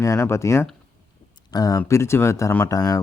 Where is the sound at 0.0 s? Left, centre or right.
Left.